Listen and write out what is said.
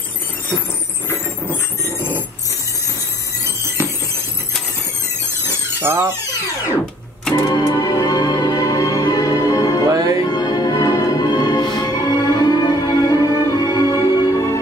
Stop. Play.